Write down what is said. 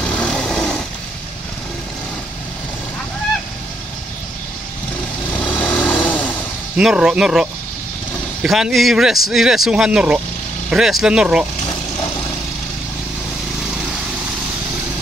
Nawr rawh, nawr rawh. Tikhan i rest chhung khan nawr rawh. Rest la nawr rawh.